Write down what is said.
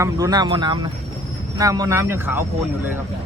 ดูหน้าหม้อน้ำนะ หน้าหม้อน้ำยังขาวโพลนอยู่เลยครับ